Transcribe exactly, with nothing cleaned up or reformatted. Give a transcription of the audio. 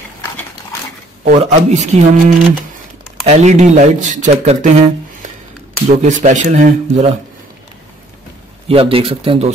और अब इसकी हम L E D lights check करते हैं जो कि स्पेशल हैं। ज़रा ये आप देख सकते हैं दोस्तों।